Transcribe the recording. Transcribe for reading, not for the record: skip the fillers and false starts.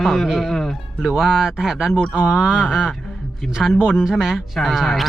เปล่าพี่ เออ หรือว่าแถบด้านบนอ๋ออ่ะ จิ้ม ชั้นบนใช่ไหม ใช่ใช่